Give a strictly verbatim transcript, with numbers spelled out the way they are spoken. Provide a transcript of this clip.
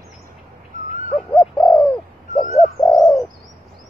(no speech)